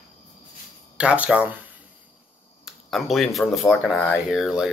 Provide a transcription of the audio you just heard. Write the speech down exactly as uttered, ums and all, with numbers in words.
Cops come. I'm bleeding from the fucking eye here. Like,